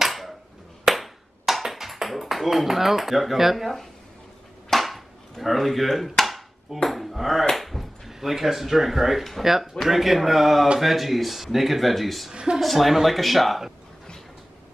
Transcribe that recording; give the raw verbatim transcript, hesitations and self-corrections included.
Ooh. Nope. Yep, go. Yep. Carly, good. Ooh. All right. Blake has to drink, right? Yep. Drinking uh, veggies, naked veggies. Slam it like a shot.